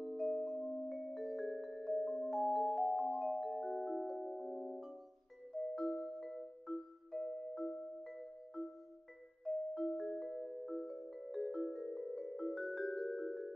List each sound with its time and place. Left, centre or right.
0.2 s music: centre
0.6 s music: centre
0.8 s music: centre
2.2 s music: centre
5.5 s music: centre
9.8 s music: centre